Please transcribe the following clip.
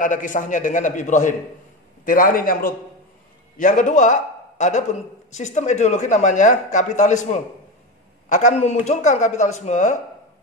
Ada kisahnya dengan Nabi Ibrahim, tirani Namrud. Yang kedua, ada sistem ideologi namanya kapitalisme. Akan memunculkan kapitalisme.